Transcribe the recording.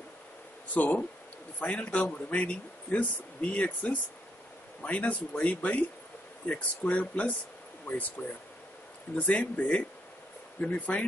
So the final term remaining is bx is minus y by x square plus y square. In the same way, when we find